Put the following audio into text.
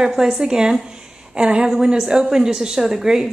Fireplace again, and I have the windows open just to show the great